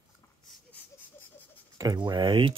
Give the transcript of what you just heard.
Okay, wait.